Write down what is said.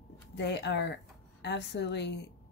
They are absolutely